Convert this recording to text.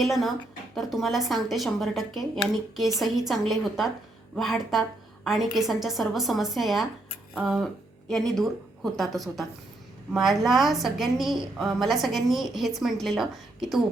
केलं ना तर तुम्हाला सांगते 100% यांनी केसही चांगले होतात, वाढतात आणि केसांच्या सर्व समस्या यांनी दूर होतातच होतात. मला सगळ्यांनी हेच म्हटलेलं की तू.